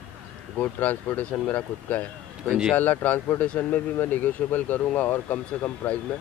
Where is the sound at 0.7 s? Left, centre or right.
Left.